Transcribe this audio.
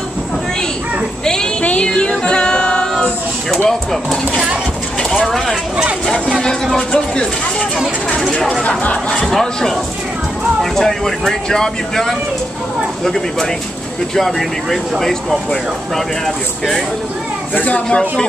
Three. Thank you, Coach. You're welcome. All right. That's the end of our coaches. Marshall, I want to tell you what a great job you've done. Look at me, buddy. Good job. You're going to be a great little baseball player. Proud to have you, okay? There's your trophy.